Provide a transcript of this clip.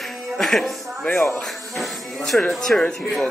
没有，确实确实挺做。